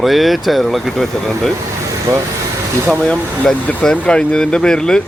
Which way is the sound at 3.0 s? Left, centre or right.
Centre.